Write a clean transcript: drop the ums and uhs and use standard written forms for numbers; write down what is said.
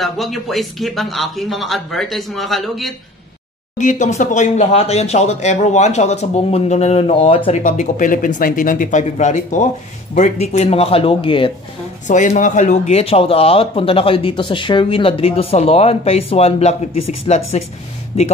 Huwag niyo po skip ang aking mga advertise, mga kalugit. Kamusta po kayong lahat? Ayan, shoutout everyone. Shoutout sa buong mundo na nanonood sa Republic of Philippines, 1995 February to. Birthday ko yan, mga kalugit. So ayan, mga kalugit, shoutout. Punta na kayo dito sa Sherwin Ladrido Salon, Phase 1, Block 56, Lot 6. Di